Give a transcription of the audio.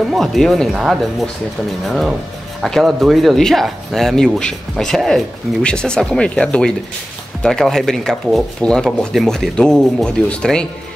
Mordeu nem nada, morcego também não. Aquela doida ali já, né, a miúcha. Mas é, miúcha você sabe como é que é, doida. Então que ela vai brincar pulando pra morder mordedor, morder os trem.